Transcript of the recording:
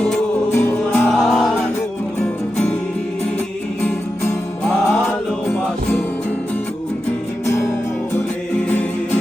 আর কোনোদিন ভালোবাসো তুমি মোরে।